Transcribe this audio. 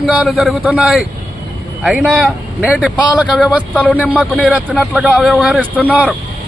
జరుగుతున్నాయి. అయినా నేటి పాలక వ్యవస్థలు నిమ్మకు నీరెత్తినట్లుగా వ్యవహరిస్తున్నారు.